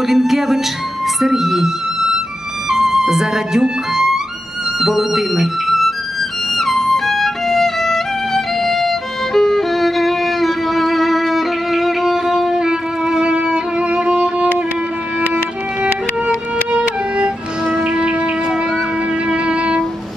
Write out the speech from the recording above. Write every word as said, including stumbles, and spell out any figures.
Лінкевич Сергій, Зарадюк Володимир.